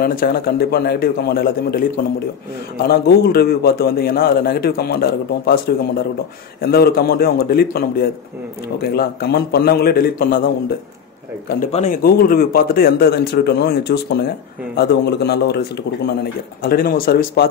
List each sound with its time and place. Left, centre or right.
0.0 s a man's voice: left
11.7 s a man's voice: left
16.6 s a man's voice: left